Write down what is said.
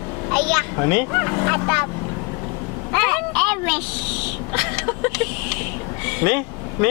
Ayah. Ha, ni? Adam. Ewish. Ni? Ni?